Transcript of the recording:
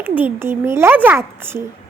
দিদি মিলে যাচ্ছি।